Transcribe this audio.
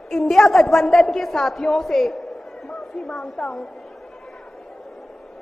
India गठबंधन के साथियों से माफी मांगता हूं।